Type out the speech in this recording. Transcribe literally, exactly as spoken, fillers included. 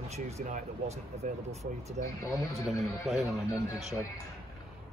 Tuesday night that wasn't available for you today? Well, I'm hoping to bring another player in. I'm one big sub.